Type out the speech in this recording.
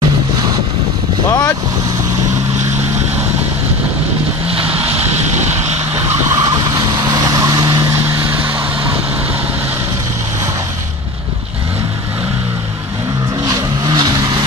Pode.